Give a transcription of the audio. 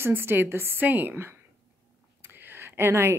Stayed the same. And I